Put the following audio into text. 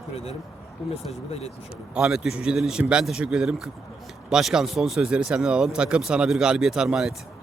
Ederim. Bu mesajımı da iletmiş olayım. Ahmet, düşüncelerin için ben teşekkür ederim. Başkan, son sözleri senden alalım. Takım sana bir galibiyet armağan etti.